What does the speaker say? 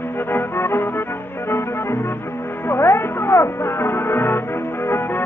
Eita, moçada!